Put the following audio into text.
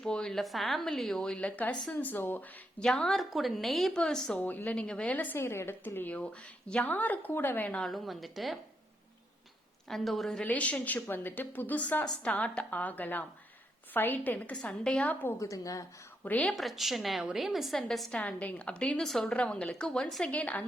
இல்லை ஃபேமிலியோ இல்லை கசின்ஸோ, யார் கூட, நெய்பர்ஸோ இல்லை நீங்கள் வேலை செய்கிற இடத்துலையோ, யார் கூட வேணாலும் வந்துட்டு அந்த ஒரு ரிலேஷன்ஷிப் வந்துட்டு புதுசாக ஸ்டார்ட் ஆகலாம். ஃபைட், எனக்கு சண்டையா போகுதுங்க, ஒரே பிரச்சனை, ஒரே மிஸ் அண்டர்ஸ்டாண்டிங் அப்படின்னு சொல்றவங்களுக்கு ஒன்ஸ் அகெயின்.